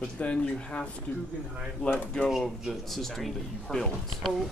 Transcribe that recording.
But then you have to let go of the system that you built.